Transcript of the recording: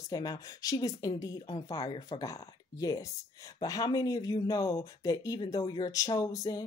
Came out, she was indeed on fire for God. Yes. But how many of you know that even though you're chosen,